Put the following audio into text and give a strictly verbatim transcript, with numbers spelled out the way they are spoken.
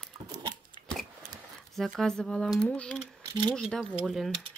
Заказывала мужу, муж доволен.